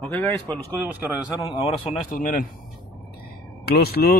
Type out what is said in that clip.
Ok, guys, pues los códigos que regresaron ahora son estos, miren. Close Loot.